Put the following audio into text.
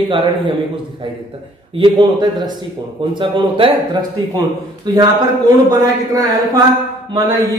कारण ही हमें कुछ दिखाई देता है। ये कोण होता है दृष्टिकोण। कौन सा कोण होता है? दृष्टिकोण। तो यहाँ पर कोण बना है कितना? अल्फा। माना ये।